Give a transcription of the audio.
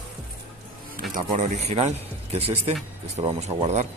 El tapón original, que es este, esto lo vamos a guardar.